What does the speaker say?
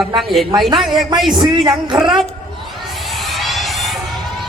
นางเอกใหม่ นางเอกใหม่ชื่อหยังครับ